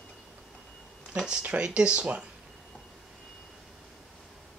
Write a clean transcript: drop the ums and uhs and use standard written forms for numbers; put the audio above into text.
Let's try this one.